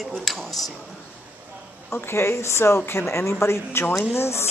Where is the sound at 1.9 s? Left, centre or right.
Left.